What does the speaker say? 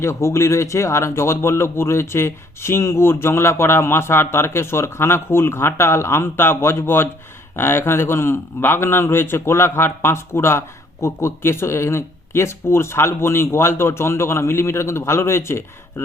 হুগলি রয়েছে, আর জগৎবল্লভপুর রয়েছে, সিঙ্গুর, জংলাপাড়া, মাসার, তারকেশ্বর, খানাকুল, ঘাটাল, আমতা, বজবজ, এখানে দেখুন বাগনান রয়েছে, কোলাঘাট, পাঁশকুড়া, এখানে কেশপুর, শালবনী, গোয়ালদহ, চন্দ্রকোনা, মিলিমিটার কিন্তু ভালো রয়েছে।